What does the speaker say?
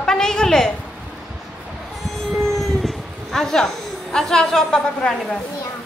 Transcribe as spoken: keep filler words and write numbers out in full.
ବାପା ନେଇଗଲେ। ଆସ ଆସ ଆସ, ଅପା ପାଖରୁ ଆଣିବା।